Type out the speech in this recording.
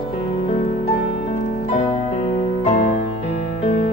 (no speech)